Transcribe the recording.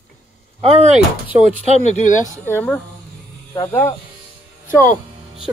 All right, so it's time to do this. Amber, grab that. So,